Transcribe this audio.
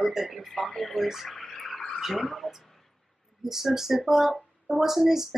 That your father was jailed? And he sort of said, well, it wasn't as